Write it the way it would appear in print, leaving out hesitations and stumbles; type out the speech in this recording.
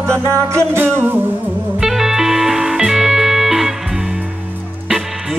Than I can do.